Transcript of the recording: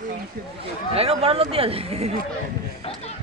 একদম বড় লোক দিয়ে।